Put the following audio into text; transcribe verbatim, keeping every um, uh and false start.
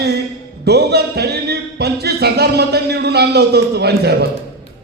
डोंगर थळीनी पंचवीस हजार मतं निवडून आणलं होतं वाणी साहेबांना.